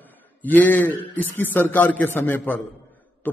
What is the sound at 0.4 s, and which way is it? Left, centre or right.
A man's voice, left.